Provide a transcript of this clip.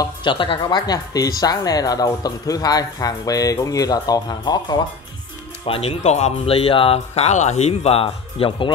Chào tất cả các bác nha. Thì sáng nay là đầu tuần thứ hai, hàng về cũng như là toàn hàng hot không á. Và những con âm ly khá là hiếm và dòng khủng.